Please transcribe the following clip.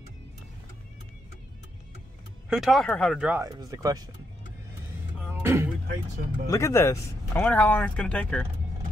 Who taught her how to drive is the question. I don't know. We paid somebody. Look at this. I wonder how long it's going to take her.